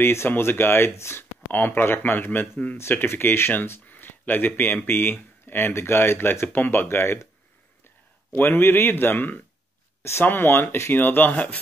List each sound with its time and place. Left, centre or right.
0.0 s speech: left
1.5 s speech: left
3.9 s speech: left
8.3 s speech: left